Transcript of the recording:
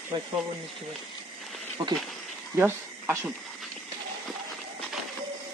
ভাই, খবর নিচ্ছি ভাই। ওকে ভিউয়ার্স, আসুন।